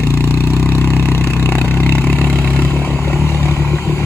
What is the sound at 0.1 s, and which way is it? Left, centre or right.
Vehicle, left.